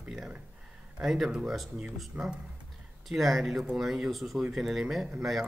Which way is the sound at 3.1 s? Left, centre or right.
Centre.